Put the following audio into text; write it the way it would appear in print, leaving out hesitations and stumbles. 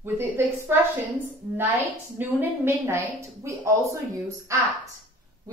With the expressions night, noon, and midnight, we also use at.